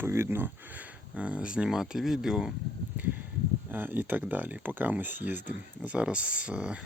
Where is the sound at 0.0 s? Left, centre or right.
Right; by 2.5 s centre.